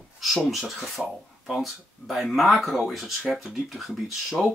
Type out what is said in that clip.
soms het geval. Want bij macro is het scherpte-dieptegebied zo